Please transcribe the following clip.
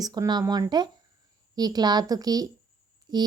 తీసుకున్నాము అంటే ఈ క్లాత్కి ఈ.